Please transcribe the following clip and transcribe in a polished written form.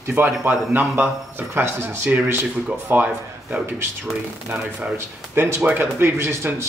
Divided by the number of capacitors in series, so if we've got 5, that would give us 3 nanofarads. Then to work out the bleed resistance,